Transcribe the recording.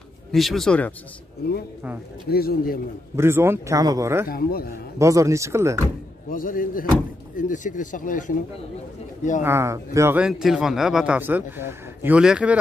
Nechi pul so'rayapsiz? Bunimi? Ha. 110 deyapman. 110 kami bor, a? Kam bor, ha. Bozor nechi qildi? Bozor endi sekret saqlay shuni. Ha, bu yog'i endi telefonda batafsil. Yo'lga qilib.